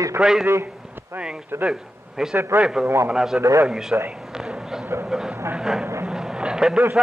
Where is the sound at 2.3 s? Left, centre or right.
Right.